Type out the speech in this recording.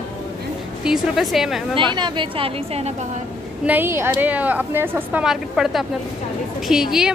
30 रुपये सेम है। नहीं ना बे, 40 है ना बाहर। नहीं, अरे अपने सस्ता मार्केट पड़ता है अपने। ठीक ही है।